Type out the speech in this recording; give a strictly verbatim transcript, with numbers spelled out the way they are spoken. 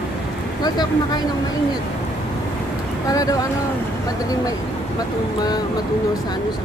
Basta kumakain ng mainit. Para daw ano, madaling may matu, ma, matunaw sa ano sa